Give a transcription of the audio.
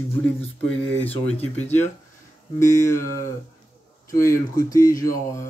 Vous voulez vous spoiler sur Wikipédia, mais tu vois, il y a le côté genre.